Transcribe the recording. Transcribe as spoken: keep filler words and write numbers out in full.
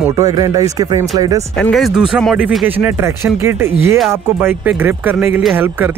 मोटो aggrandise के frame sliders. And guys दूसरा modification है ट्रैक्शन किट। ये आपको बाइक पे ग्रिप करने के लिए हेल्प करती।